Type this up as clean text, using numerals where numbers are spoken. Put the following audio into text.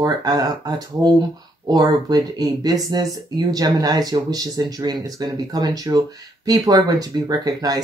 Or at home or with a business. You Geminis, your wishes and dream is going to be coming true. People are going to be recognized.